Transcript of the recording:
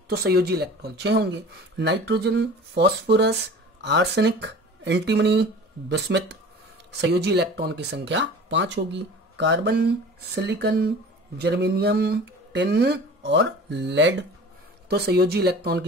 तो संयोजी इलेक्ट्रॉन 6 होंगे। Nitrogen, phosphorus, arsenic, antimony, bismuth, संयोजी इलेक्ट्रॉन की संख्या 5 होगी। Carbon, silicon, germanium, tin और लेड, तो संयोजी इलेक्ट्रॉन की